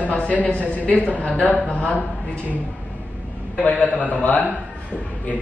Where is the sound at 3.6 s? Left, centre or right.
Left.